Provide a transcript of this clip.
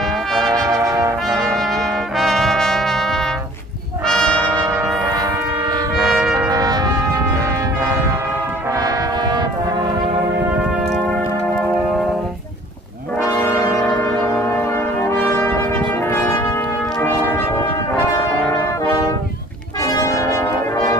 (no speech)